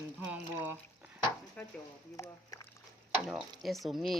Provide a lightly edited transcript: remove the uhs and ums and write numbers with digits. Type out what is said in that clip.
ห้องบ่ มันเขาจอบอยู่บ่ พี่น้อง ยายสุมมี